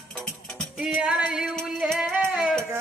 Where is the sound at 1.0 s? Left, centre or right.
Centre.